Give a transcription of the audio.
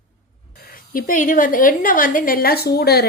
இப்போ இது வந்து எண்ணெய் வந்து நல்லா சூடற.